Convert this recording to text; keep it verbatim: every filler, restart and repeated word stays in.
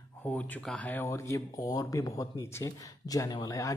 हो चुका है और ये और भी बहुत नीचे जाने वाला है।